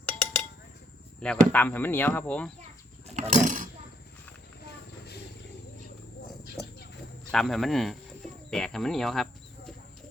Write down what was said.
แล้วก็ตำให้มันเหนียวครับผม ตอนแรก ตำให้มัน แตกให้มันเหนียวครับ